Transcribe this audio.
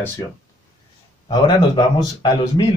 Ahora nos vamos a los miles.